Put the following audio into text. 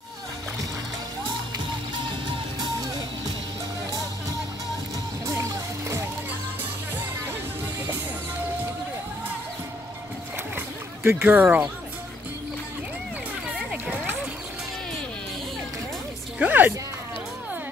Good girl. Yeah, that a girl. Good.